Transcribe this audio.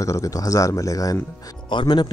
करोगे तो 1000 मिलेगा। और मैंने अपनी।